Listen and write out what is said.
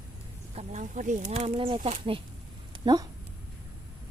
กำลังพอดีงามเลยแม่จ้ะนี่ เนาะ